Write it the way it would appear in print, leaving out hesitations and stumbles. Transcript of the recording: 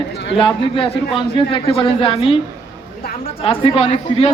তাহলে আপনি কি এতটুকু কনসিয়াস রাখতে পারেন যে আমি তার থেকে অনেক সিরিয়াস।